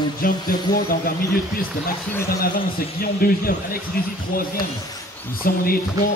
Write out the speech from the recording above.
Jump de bois, donc en milieu de piste, Maxime est en avance, Guillaume deuxième, Alex Rizzi troisième. Ils sont les trois.